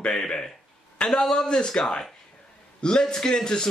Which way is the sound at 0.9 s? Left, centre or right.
Centre.